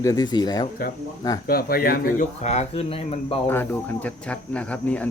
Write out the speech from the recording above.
เดือนที่ 4 แล้ว ครับ นะ ก็พยายามจะยกขาขึ้นให้มันเบาลง ดูกันชัดๆนะครับนี่อัน